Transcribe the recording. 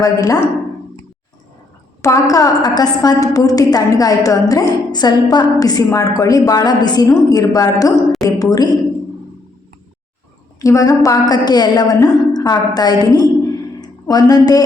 ಪರವಾಗಿಲ್ಲ. ಪಾಕ ಅಕಸ್ಮಾತ್ ಪೂರ್ತಿ ತಣ್ಣಗಾಯಿತು ಅಂದರೆ ಸ್ವಲ್ಪ ಬಿಸಿ ಮಾಡ್ಕೊಳ್ಳಿ, ಭಾಳ ಬಿಸಿನೂ ಇರಬಾರ್ದು ಪೂರಿ. ಇವಾಗ ಪಾಕಕ್ಕೆ ಎಲ್ಲವನ್ನು ಹಾಕ್ತಾಯಿದ್ದೀನಿ ಒಂದೊಂದೇ.